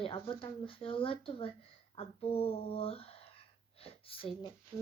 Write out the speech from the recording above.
Або там фіолетове, або синє.